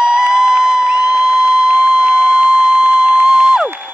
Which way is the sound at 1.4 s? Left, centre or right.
Centre.